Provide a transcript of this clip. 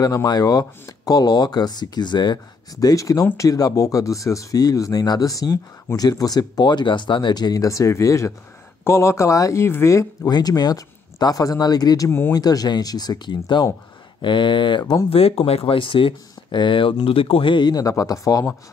Grana maior, coloca se quiser, desde que não tire da boca dos seus filhos, nem nada assim, um dinheiro que você pode gastar, né, dinheirinho da cerveja, coloca lá e vê o rendimento. Tá fazendo a alegria de muita gente isso aqui. Então, vamos ver como é que vai ser no decorrer aí, né, da plataforma.